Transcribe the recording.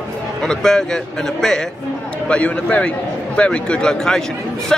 On a burger and a beer, but you're in a very, very good location.